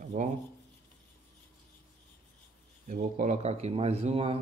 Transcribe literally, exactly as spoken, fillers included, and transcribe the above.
Tá bom? Eu vou colocar aqui mais uma.